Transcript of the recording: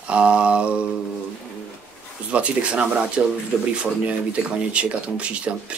A z 20 se nám vrátil v dobré formě Vítek Vaněček a tomu.